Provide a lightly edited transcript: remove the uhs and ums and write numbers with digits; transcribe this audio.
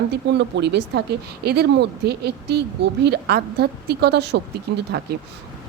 শান্তিপূর্ণ পরিবেশ থাকে। এদের মধ্যে একটি গভীর আধ্যাত্মিকতার শক্তি কিন্তু থাকে।